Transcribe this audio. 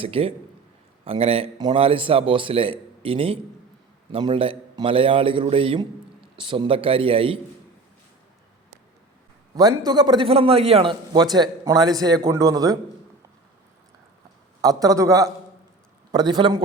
അങ്ങനെ മൊണാലിസ ബോസ്ലെ ഇനി നമ്മളുടെ മലയാളികളുടെയും സ്വന്തക്കാരിയായി. വൻതുക പ്രതിഫലം നൽകിയാണ് ബോച്ചെ മൊണാലിസയെ കൊണ്ടുവന്നത്. അത്ര തുക പ്രതിഫലം.